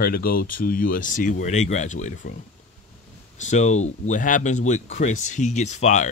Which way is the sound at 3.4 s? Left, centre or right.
Left.